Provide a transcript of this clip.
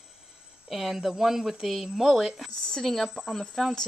And the one with the mullet sitting up on the fountain.